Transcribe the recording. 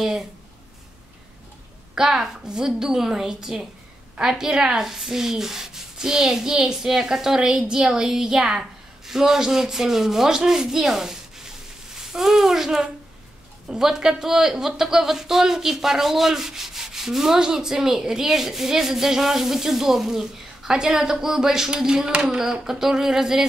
Как вы думаете, операции, те действия, которые делаю я ножницами, можно сделать? Можно. Вот такой вот тонкий поролон ножницами резать даже может быть удобней. Хотя на такую большую длину, на которую разрезать.